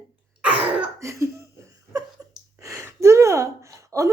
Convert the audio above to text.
Duru.